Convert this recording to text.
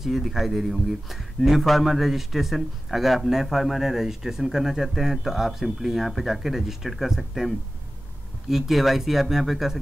चीज़ें दिखाई दे रही होंगी। New farmer registration, अगर आप नए फार्मर हैं, रजिस्ट्रेशन करना चाहते हैं तो आप सिंपली यहाँ पे जाके रजिस्टर कर सकते हैं। eKYC आप यहाँ पे कर सकते।